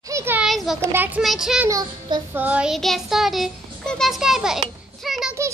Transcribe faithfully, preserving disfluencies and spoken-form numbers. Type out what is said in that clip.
Hey guys, welcome back to my channel. Before you get started, click that subscribe button, turn notifications.